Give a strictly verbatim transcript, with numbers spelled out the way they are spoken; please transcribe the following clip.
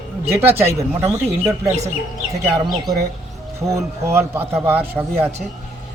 যেটা চাইবেন মোটামুটি ইনডোর প্ল্যান্টসের থেকে আরম্ভ করে ফুল, ফল, পাতাবাহার সবই আছে।